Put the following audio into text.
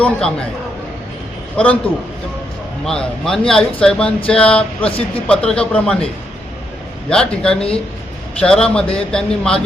दोन कामे आहेत, परंतु माननीय आयुक्त साहेबांच्या प्रसिद्धी पत्रकाप्रमाणे या ठिकाणी शहरामध्ये त्यांनी मागील.